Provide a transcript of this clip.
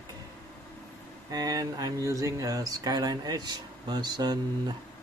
And I'm using a Skyline Edge version.